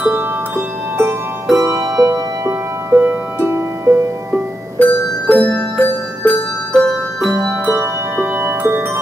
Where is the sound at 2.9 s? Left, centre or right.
Right.